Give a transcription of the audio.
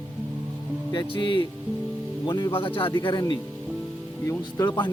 त्याची वन विभागाच्या अधिकाऱ्यांनी येऊन स्थळ पाहणी.